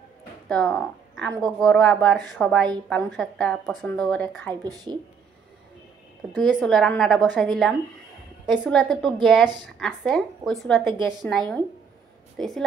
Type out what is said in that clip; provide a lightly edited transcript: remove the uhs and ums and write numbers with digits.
তো আমগো গরো আবার সবাই পালং শাকটা পছন্দ করে খায় বেশি। তো দুয়ে চুলা রান্নাটা বসাই দিলাম। এই চুলাতে একটু গ্যাস আছে, ওই চুলাতে গ্যাস নাই। ওই তো এই চুলা।